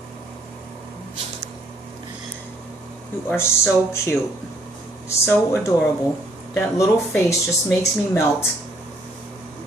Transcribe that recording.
You are so cute. So adorable. That little face just makes me melt.